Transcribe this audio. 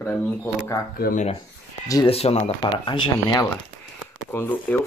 Para mim colocar a câmera direcionada para a janela, quando eu